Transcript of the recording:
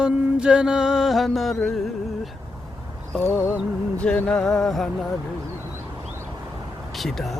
언제나 나를, 언제나 나를 기다.